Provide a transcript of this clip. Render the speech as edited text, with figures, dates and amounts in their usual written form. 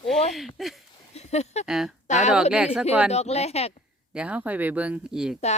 โอ้ย อ่ะเอาดอกแรกซะก่อน ดอกแรก เดี๋ยวเราค่อยไปเบิ่งอีก ตา